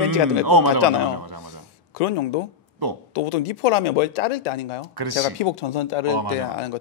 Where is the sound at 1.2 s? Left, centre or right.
Right.